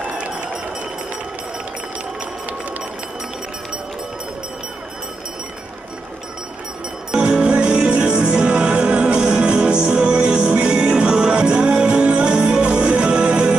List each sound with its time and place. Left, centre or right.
7.1 s music: centre